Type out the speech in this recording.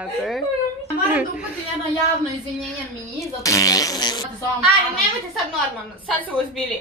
Moram da uputim jedno javno izvinjenje Miji, zato što zovem. Ajde, nemojte sad normalno, sad se uozbilji.